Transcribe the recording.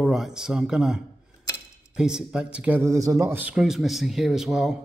All right, so I'm gonna piece it back together. There's a lot of screws missing here as well.